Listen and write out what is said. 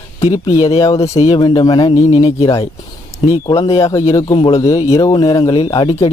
திருப்பி எதையாவது செய்ய வேண்டுமென நீ நினைக்கிறாய். நீ குழந்தையாக இருக்கும் பொழுது இரவு நேரங்களில் அடிக்கடி.